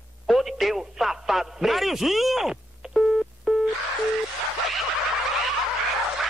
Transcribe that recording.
Pô de teu, safado, fresco. Narizinho!